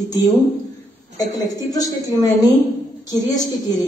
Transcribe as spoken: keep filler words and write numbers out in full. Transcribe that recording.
Κιτίου, εκλεκτοί προσκεκλημένοι, κυρίες και κύριοι.